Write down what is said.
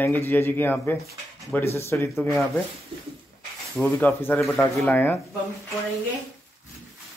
जाएंगे जीजा जी के यहाँ पे, बड़ी सिस्टर रितु के यहाँ पे, वो भी काफ़ी सारे पटाखे लाए हैं। बम फोड़ेंगे।